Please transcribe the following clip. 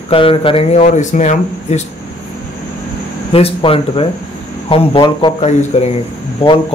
करेंगे और इसमें हम इस पॉइंट पे हम बॉल कॉक का यूज करेंगे।